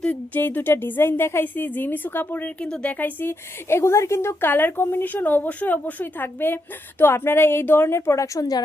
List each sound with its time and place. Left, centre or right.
0.0 s speech: left
3.0 s a woman's voice: left